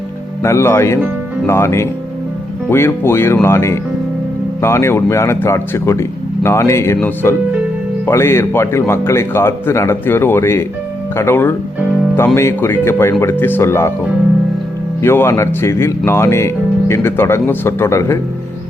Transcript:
நல்லாயன் நானே, உயிர்ப்பு உயிரும் நானே, நானே உண்மையான திராட்சை கொடி. நானே என்னும் சொல் பழைய ஏற்பாட்டில் மக்களை காத்து நடத்தி வரும் ஒரே கடவுள் தம்மையை குறிக்க பயன்படுத்தி சொல்லாகும். யோவான் நற்செய்தியில் நானே என்று தொடங்கும் சொற்றொடர்கள்.